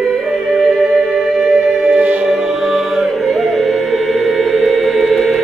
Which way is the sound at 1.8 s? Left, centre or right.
Right.